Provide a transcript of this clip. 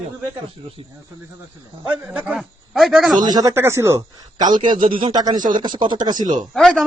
40,000 টাকা ছিল। কালকে যে দুজন টাকা নিছে ওদের কাছে কত টাকা ছিল?